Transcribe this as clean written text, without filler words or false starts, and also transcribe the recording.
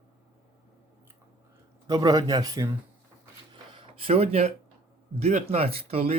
Доброго дня всім. Сьогодні 19 липня.